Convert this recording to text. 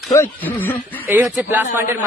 এই হচ্ছে প্লাস পয়েন্টের।